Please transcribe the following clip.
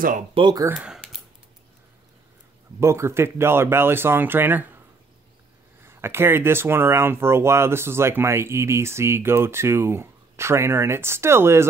A Boker $50 Balisong trainer. I carried this one around for a while. This was like my EDC go-to trainer, and it still is.